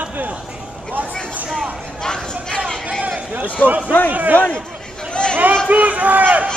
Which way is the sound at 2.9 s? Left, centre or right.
Right.